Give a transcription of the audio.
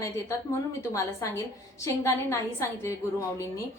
येतात, म्हणून मी तुम्हाला सांगेल. शेंगदाणे नाही सांगितले गुरुमाऊलींनी.